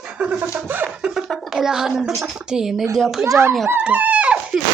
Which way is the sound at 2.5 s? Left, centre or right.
Centre.